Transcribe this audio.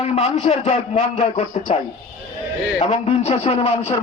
আমি মানুষের মন জয় করতে চাই এবং দিন শেষে উনি মানুষের।